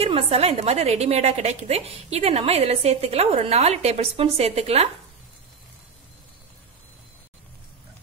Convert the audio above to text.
மசாலா இந்த மாதிரி ரெடிமேடா கிடைக்குது. இதை நம்ம இதுல சேர்த்துக்கலாம். ஒரு 4 டேபிள் ஸ்பூன் சேர்த்துக்கலாம்.